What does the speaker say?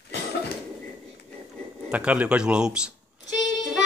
Tak Karli, ukaž hula hoops. 3, 2.